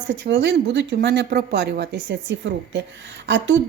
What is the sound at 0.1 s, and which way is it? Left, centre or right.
A woman's voice, right.